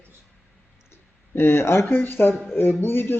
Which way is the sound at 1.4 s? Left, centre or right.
Left.